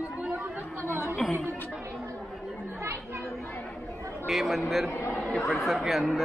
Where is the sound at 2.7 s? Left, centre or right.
Right.